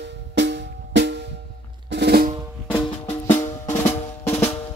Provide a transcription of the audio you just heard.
(no speech)